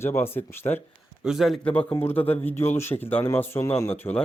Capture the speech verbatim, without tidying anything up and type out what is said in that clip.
Bahsetmişler. Özellikle bakın, burada da videolu şekilde animasyonlu anlatıyorlar.